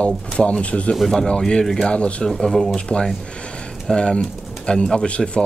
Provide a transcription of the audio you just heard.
Performances that we've had all year, regardless of who was playing. And obviously for